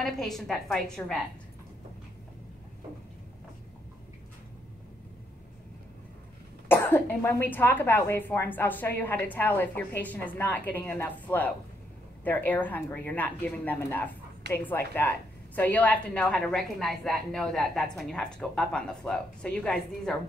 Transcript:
A patient that fights your vent. And when we talk about waveforms, I'll show you how to tell if your patient is not getting enough flow. They're air hungry, you're not giving them enough, things like that. So you'll have to know how to recognize that and know that that's when you have to go up on the flow. So you guys, these are